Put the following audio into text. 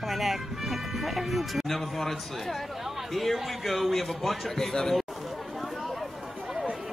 My neck. Like, what are you doing? Never thought I'd see. Here we go. We have a bunch of people.